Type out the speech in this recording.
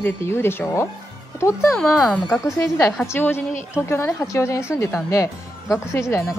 って言うでしょ。とっつぁんは学生時代八王子に、東京のね八王子に住んでたんで、学生時代なんか。